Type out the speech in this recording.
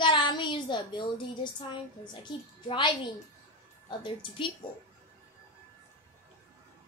I'm gonna use the ability this time because I keep driving other two people.